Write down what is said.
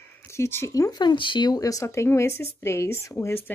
Kit infantil, eu só tenho esses três, o restante.